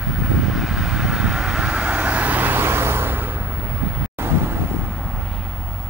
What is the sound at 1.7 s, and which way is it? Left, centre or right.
Vehicle, right.